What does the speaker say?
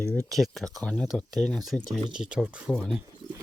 Wb tseg kav qhov nyob tom teb no xwb ces wb tsis rau tshuaj ne.